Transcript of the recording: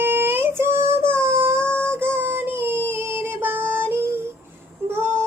যাওয়া গানের বাণী।